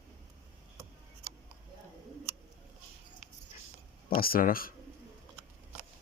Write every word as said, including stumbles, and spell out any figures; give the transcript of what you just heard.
Bastırarak.